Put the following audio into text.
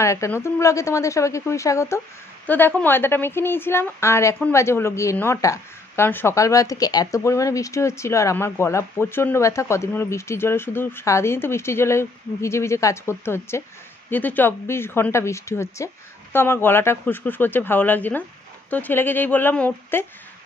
আর একটা নতুন ব্লগে তোমাদের সবাইকে খুবই স্বাগত। তো দেখো ময়দাটা মেখে নিয়েছিলাম, আর এখন বাজে হলো গিয়ে 9টা। কারণ সকালবেলা থেকে এত পরিমাণে বৃষ্টি হচ্ছিলো আর আমার গলা প্রচণ্ড ব্যথা। কদিন হলো বৃষ্টির জলে শুধু সারাদিনই তো বৃষ্টির জলে ভিজে ভিজে কাজ করতে হচ্ছে, যেহেতু 24 ঘন্টা বৃষ্টি হচ্ছে, তো আমার গলাটা খুসখুস করছে, ভালো লাগছে না। তো ছেলেকে যেই বললাম উঠতে,